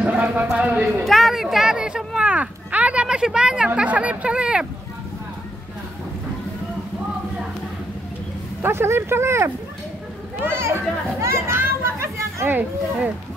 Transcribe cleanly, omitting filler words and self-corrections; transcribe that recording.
Cari, cari semua. Ada masih banyak, taselip-selip. Taselip-selip.